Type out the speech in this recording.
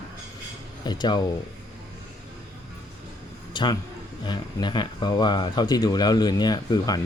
ไอ้เจ้า ช่าง นะฮะเพราะว่าเท่าที่ดูแล้วเรือนเนี้ยคือผ่าน